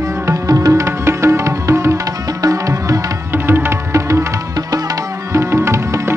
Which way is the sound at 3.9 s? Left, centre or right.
Right.